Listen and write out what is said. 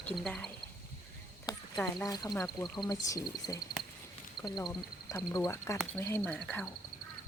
กินได้ ถ้าสกายล่าเข้ามากลัวเขามาฉี่ใส่ ก็ล้อมทำรั้วกั้นไม่ให้หมาเข้า